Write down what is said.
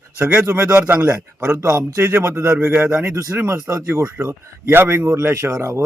सगळेच उमेदवार चांगले आहेत, परंतु आमचे जे मतदार वेगळे आहेत. आणि दुसरी महत्त्वाची गोष्ट, या वेंगुर्ल्या शहरावर.